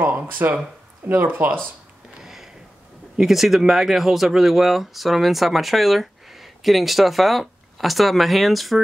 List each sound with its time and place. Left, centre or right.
0.0 s speech: right
2.1 s a sound: centre
3.2 s speech: centre